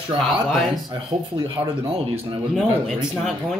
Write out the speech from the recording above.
Hot wise, I hopefully hotter than all of these, then I wouldn't. No, it's not going.